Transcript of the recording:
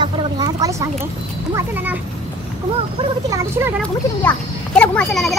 ཕོ་ཊོ་ཀོ་པི་ང་ཚོ་ཀོ་ལེཇ་རང་གི་རེད། སྒོར་མོ་ཨ་ཙི་ལ་ན། སྒོར་མོ་ཕོ་ཊོ་ཀོ་པི་གཅིག་ལ་ང་ཚོ་ཕྱི་ལོགས་འགྲོ་ན་སྒོར་མོ་10་ལེན་གྱི་ཡ། དེ་ལ་སྒོར་མོ་ཨ་ཙི་ལ་ན་དེ་ལ།